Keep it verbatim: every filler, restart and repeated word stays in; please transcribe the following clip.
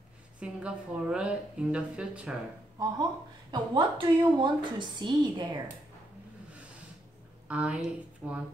Singapore in the future. Uh-huh. Now, what do you want to see there? I want.